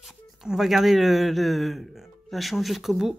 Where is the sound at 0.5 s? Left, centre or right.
Centre.